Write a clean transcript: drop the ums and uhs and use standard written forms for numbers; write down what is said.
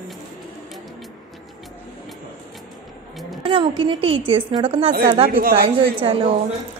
നമുക്കിനി ടീച്ചേഴ്സിനോടൊക്കെ നസാടെ അഭിപ്രായം ചോദിച്ചാലോ?